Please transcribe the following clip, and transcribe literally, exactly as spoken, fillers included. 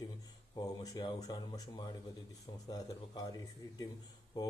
ઓમ શ્રી આયુષાન મણિપતિ સંસ્થા સર્વકાર્યેષુ સિદ્ધિમ.